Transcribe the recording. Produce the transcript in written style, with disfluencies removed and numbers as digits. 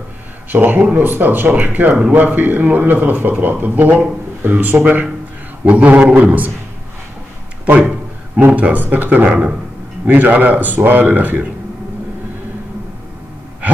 شرحوا لنا أستاذ شرح كامل وافي إنه لنا ثلاث فترات، الظهر، الصبح، والظهر والمساء. طيب ممتاز، اقتنعنا. نيجي على السؤال الأخير.